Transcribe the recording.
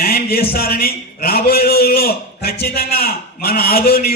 న్యాయం చేస్తారని రాబోయే రోజుల్లో ఖచ్చితంగా మన ఆదోని.